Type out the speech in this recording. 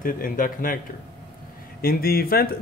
In that connector. In the event